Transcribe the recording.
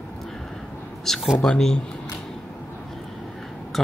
Scorbunny.